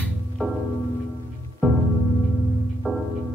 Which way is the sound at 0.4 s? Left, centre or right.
Centre.